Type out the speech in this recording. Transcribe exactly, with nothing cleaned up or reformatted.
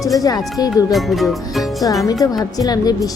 ছিল যে আজকেই দুর্গাপুজো। তো আমি তো ভাবছিলাম যে।